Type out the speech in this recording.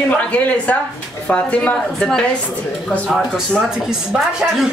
Waxaa ka helaysaa Fatima the Best Cosmetics.